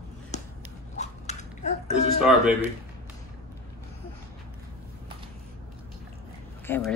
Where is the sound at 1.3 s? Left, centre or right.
Centre.